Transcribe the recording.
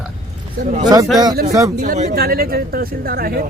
साहेब, निलंबित झालेले जे तहसीलदार आहेत.